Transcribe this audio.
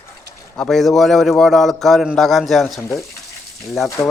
അപ്പോൾ ഇതുപോലെ ഒരുപാട് ആൾക്കാരുണ്ടാകാൻ ചാൻസ് ഉണ്ട്. ഇല്ലാത്തവർ.